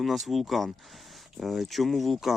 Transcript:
У нас вулкан. Чому вулкан?